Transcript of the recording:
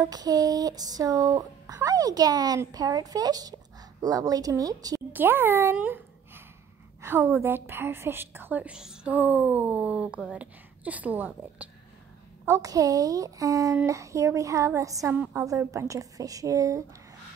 Okay, so hi again, parrotfish. Lovely to meet you again. Oh, that parrotfish color is so good. Just love it. Okay, and here we have some other bunch of fishes.